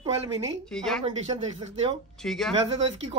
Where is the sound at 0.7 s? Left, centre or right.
Centre.